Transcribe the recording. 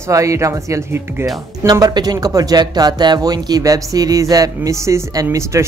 ये drama serial hit गया। Number पे जो इनका प्रोजेक्ट आता है वो इनकी वेब सीरीज है Mrs and mister.